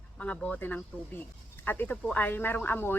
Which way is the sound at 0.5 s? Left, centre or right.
Left.